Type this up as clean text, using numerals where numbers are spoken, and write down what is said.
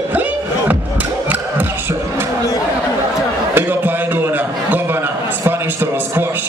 Big up Idona, Governor, Spanish Town, Squash.